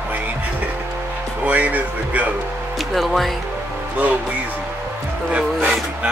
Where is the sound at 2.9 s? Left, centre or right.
Centre.